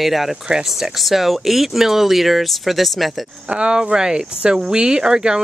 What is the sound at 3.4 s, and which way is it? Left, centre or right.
Speech, right.